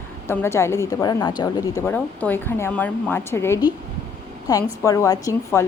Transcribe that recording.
তোমরা চাইলে দিতে পারো, না চাইলে দিতে পারো। তো এখানে আমার মাছ ready. Thanks for watching, follow.